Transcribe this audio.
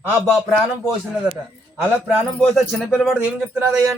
ఆ ప్రాణం పోసినదట. అలా ప్రాణం పోస్తే చిన్నపిల్లవాడు ఏం చెప్తున్నదయ్యా?